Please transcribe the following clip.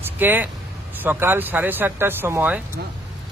আজকে সকাল 7:30টার সময়।